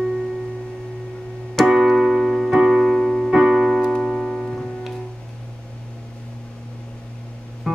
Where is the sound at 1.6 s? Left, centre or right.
Centre.